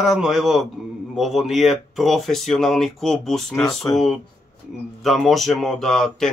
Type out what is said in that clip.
Naravno, evo, ovo nije profesionalni klub u smislu da možemo da te